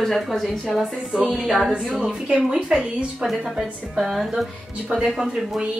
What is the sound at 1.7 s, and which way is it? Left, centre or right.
A woman's voice, right.